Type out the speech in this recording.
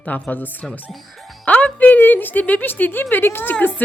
Daha fazla ısıramasın. Aferin işte bebiş dediğim böyle küçük ısır.